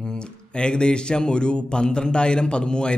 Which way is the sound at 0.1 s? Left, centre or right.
Left.